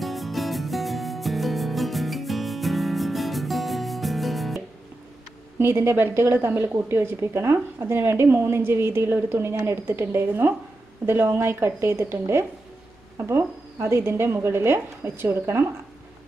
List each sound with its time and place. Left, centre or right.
0.0 s music: centre
5.6 s a woman's voice: right